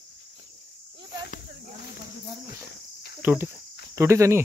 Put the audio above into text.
टूटी टूटी तो नहीं?